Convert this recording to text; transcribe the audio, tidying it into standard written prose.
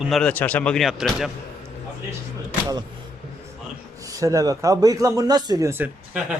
Bunları da çarşamba günü yaptıracağım. Bakalım. Şöyle bak. Ha bıyıkla bunu nasıl söylüyorsun sen?